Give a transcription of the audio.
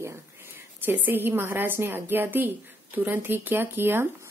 जैसे ही महाराज ने आज्ञा दी, तुरंत ही क्या किया?